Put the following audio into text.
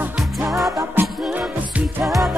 Hotter the battle, the sweeter.